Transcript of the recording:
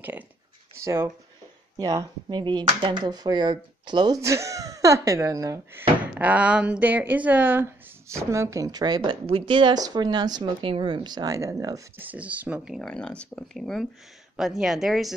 It. So yeah, maybe dental for your clothes. I don't know. There is a smoking tray, but we did ask for non-smoking room, so I don't know if this is a smoking or a non-smoking room. But yeah, there is a